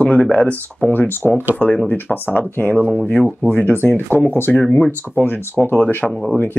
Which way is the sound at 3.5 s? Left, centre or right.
Left.